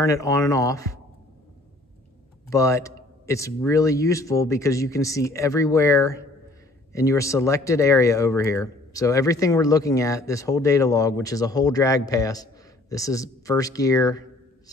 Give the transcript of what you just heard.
Turn it on and off, but it's really useful because you can see everywhere in your selected area over here. So everything we're looking at, this whole data log, which is a whole drag pass, this is first gear,